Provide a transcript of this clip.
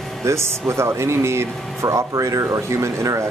This without any need for operator or human interaction.